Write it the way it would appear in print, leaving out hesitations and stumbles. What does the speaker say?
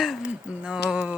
Ну.